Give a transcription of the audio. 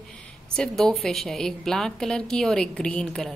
सिर्फ दो फिश है, एक ब्लैक कलर की और एक ग्रीन कलर।